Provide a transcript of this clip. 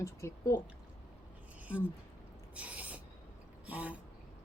좋겠고, 어.